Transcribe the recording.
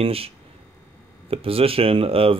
The position of